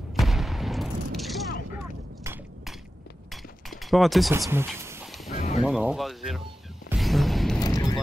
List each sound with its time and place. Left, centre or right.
0.2 s gunshot: centre
3.7 s a sound: centre
5.3 s a sound: left
5.6 s speech: centre
6.9 s music: centre
7.6 s vehicle: centre